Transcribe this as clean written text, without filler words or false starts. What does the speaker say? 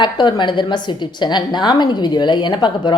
Back to our Manidharma's YouTube channel. நாம இன்னைக்கு வீடியோவில் என்ன பார்க்க போகிறோம்?